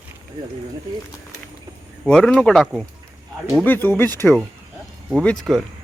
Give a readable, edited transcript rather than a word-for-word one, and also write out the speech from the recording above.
वरून नको टाकू, उभीच उभीच ठेव, उभीच कर.